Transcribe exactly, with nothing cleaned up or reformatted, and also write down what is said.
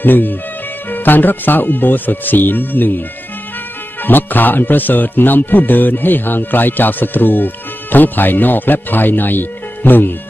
หนึ่ง การรักษาอุโบสถศีลหนึ่ง มัคคาอันประเสริฐนำผู้เดินให้ห่างไกลจากศัตรูทั้งภายนอกและภายในหนึ่ง.